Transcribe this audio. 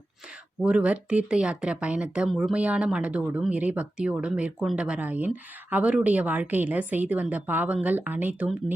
ஒருவர் தீர்த்த யாத்திரை பயணத்தை முழுமையான மனதோடும் இறை பக்தியோடும் மேற்கொண்டவராயின் அவருடைய வாழ்க்கையில் செய்து வந்த பாவங்கள் அனைத்தும்.